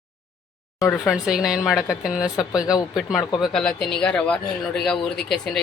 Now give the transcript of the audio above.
ನೋಡ್ರಿ ಫ್ರೆಂಡ್ಸ್, ಈಗ ನಾ ಏನು ಮಾಡಕತ್ತೀನಿ ಅಂದ್ರೆ ಸ್ವಲ್ಪ ಈಗ ಉಪ್ಪಿಟ್ಟು ಮಾಡ್ಕೋಬೇಕಲ್ಲತ್ತೀನಿ. ಈಗ ರವಾನು ಇಲ್ಲಿ ನೋಡ್ರಿ, ಈಗ ಊರ್ದಿ ಕೇಸಿಂದ.